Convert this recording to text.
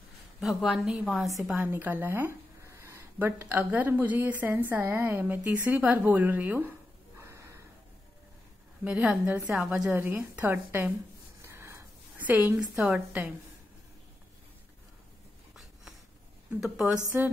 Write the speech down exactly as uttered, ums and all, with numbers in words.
भगवान ने ही वहां से बाहर निकाला है। बट अगर मुझे ये सेंस आया है, मैं तीसरी बार बोल रही हूँ, मेरे अंदर से आवाज आ रही है, third time saying third time, the person.